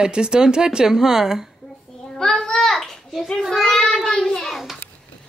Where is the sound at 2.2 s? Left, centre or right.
Centre.